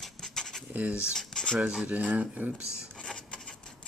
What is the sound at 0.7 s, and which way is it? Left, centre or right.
Speech, right.